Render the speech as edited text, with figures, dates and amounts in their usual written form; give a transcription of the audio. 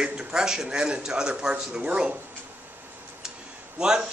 Depression and into other parts of the world. What